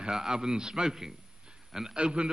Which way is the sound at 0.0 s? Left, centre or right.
Centre.